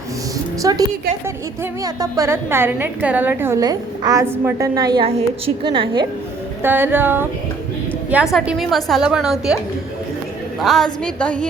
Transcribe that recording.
So ठीक आहे, तर इथे मी आता परत मॅरिनेट करायला ठेवलं आहे. आज मटन नाही आहे, चिकन आहे. तर यासाठी मी मसाला बनवते. आज मी दही.